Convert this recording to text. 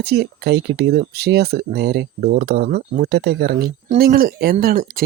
കൈ കിട്ടിയത് ഷിയാസ് നേരെ ഡോർ തുറന്ന് മുറ്റത്തേക്ക് ഇറങ്ങി. നിങ്ങൾ എന്താണ്?